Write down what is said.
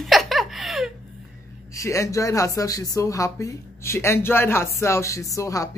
She enjoyed herself. She's so happy. She enjoyed herself. She's so happy.